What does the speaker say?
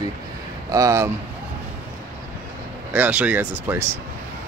I gotta show you guys this place.